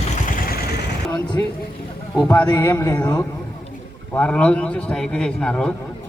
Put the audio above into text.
నుంచి ఉపాధి ఏం లేదు. వారం రోజుల నుంచి స్ట్రైక్ చేసినారు.